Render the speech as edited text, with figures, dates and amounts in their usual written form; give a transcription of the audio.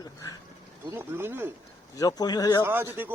Bunu ürünü Japonya'ya yap. sadece.